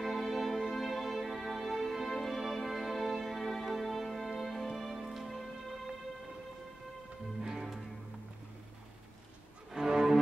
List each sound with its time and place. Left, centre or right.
0.0 s music: centre
4.9 s music: centre
7.4 s music: centre
9.7 s cello: centre